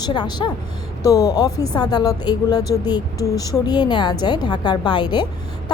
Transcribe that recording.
আশা, তো অফিস আদালত এগুলো যদি একটু সরিয়ে নেওয়া যায় ঢাকার বাইরে,